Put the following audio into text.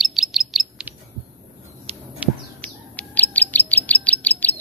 (no speech)